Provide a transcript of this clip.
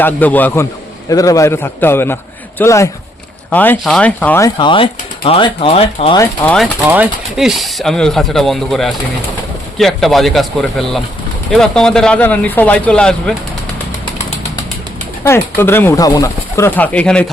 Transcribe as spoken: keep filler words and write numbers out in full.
ডাক দেবো এখন, এদের আর বাইরে থাকতে হবে না। চল আয় আয় আয় আয় আয় আয় আয় আয় আয় আয়। ইস, আমি ওই খাঁচাটা বন্ধ করে আসিনি, কি একটা বাজে কাজ করে ফেললাম। এবার তো আমাদের রাজা রানী সবাই চলে আসবে। হ্যাঁ, তোদের আমি উঠাবো না, তোরা থাক এখানেই থাক।